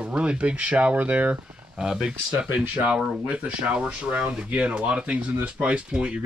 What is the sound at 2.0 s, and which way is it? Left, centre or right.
Speech, right.